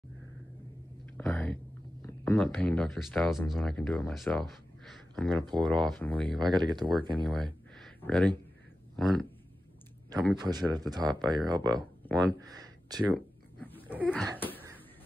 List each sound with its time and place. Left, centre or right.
1.1 s a sound: centre
2.3 s speech: centre
6.5 s speech: centre
7.2 s a sound: centre
8.9 s speech: centre
10.3 s speech: centre
12.1 s speech: centre
12.4 s speech: centre
13.6 s dog: centre
13.8 s a sound: centre